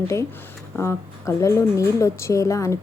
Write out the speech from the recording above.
కళ్ళలో నీళ్ళు వచ్చేలా.